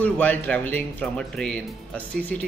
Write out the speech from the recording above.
While traveling from a train, a CCTV.